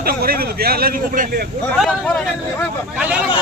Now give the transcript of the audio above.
குறையுது பத்தியா? எல்லாத்தையும் கூப்பிடு.